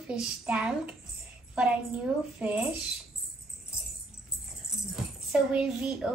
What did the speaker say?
Fish tank for a new fish. So we'll be